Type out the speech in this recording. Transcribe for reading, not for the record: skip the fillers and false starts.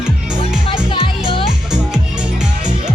1.5 kaayo.